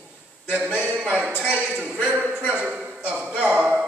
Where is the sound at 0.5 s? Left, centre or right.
Centre.